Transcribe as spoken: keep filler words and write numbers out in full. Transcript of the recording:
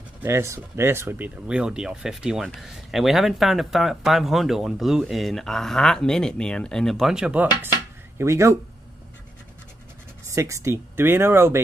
This, this would be the real deal, fifty-one. And we haven't found a five hundred on blue in a hot minute, man, and a bunch of books. Here we go. sixty. Three in a row, baby.